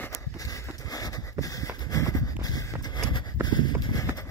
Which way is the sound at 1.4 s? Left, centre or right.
Left.